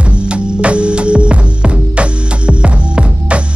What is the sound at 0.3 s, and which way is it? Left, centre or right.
Music, right.